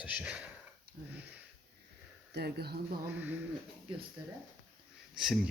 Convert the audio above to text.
Taşı. Evet. Dergaha bağlılığını gösteren. Simge.